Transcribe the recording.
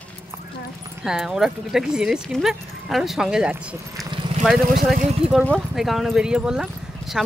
হ্যাঁ, ওরা টুকিটাকি জিনিস কিনবে আর আমি সঙ্গে যাচ্ছি। বাড়িতে বসে থেকে কী করবো, এই কারণে বেরিয়ে পড়লাম।